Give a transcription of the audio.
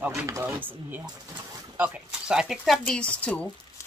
Uglydolls in here. Okay, so I picked up these two.